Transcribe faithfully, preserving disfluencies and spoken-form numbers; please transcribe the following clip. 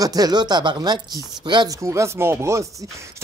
Là, tabarnak, qui se prend du courant sur mon bras, c'ti.